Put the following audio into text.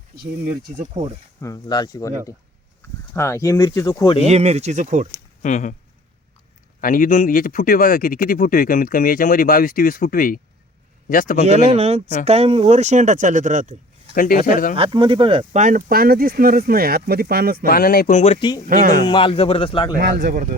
हे मिरचीचं खोड. लालची क्वालिटी. हा, हे मिरचीचं खोड आहे. हे मिरचीचं खोड. आणि इथून याचे फुटवे बघा, किती किती फुटवे, कमीत कमी याच्यामध्ये 22-23 फुटवे आहे. जास्त पण कमी नाही. याला ना कायम वर शेंडा चालत राहतो. कंटिन्यू. आतमध्ये बघा, पान दिसणारच नाही, आतमध्ये पानच नाही. पानं नाही, पण वरती एकदम माल जबरदस्त लागलाय. माल जबरदस्त.